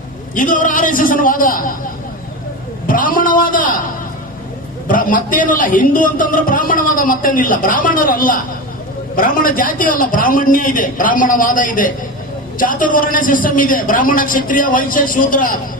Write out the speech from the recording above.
ಇದು ಅವರ RSS ವಾದ, ಬ್ರಾಹ್ಮಣವಾದ. ಮತ್ತೇನಲ್ಲ, ಹಿಂದೂ ಅಂತಂದ್ರೆ ಬ್ರಾಹ್ಮಣವಾದ, ಮತ್ತೇನಿಲ್ಲ. ಬ್ರಾಹ್ಮಣರಲ್ಲ, ಬ್ರಾಹ್ಮಣ ಜಾತಿ ಅಲ್ಲ, ಬ್ರಾಹ್ಮಣ್ಯ ಇದೆ, ಬ್ರಾಹ್ಮಣವಾದ ಇದೆ, ಚಾತುರ್ವರ್ಣ ಸಿಸ್ಟಮ್ ಇದೆ, ಬ್ರಾಹ್ಮಣ, ಕ್ಷತ್ರಿಯ, ವೈಶ್ಯ, ಶೂದ್ರ.